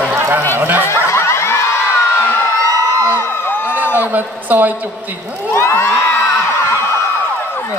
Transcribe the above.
กล้าหาว่านะ เรียกอะไรมาซอยจุกจิก